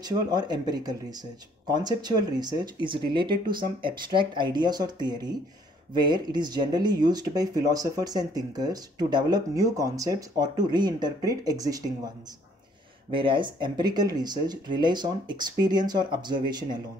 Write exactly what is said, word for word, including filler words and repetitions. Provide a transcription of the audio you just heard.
Or empirical research. Conceptual research is related to some abstract ideas or theory, where it is generally used by philosophers and thinkers to develop new concepts or to reinterpret existing ones. Whereas empirical research relies on experience or observation alone.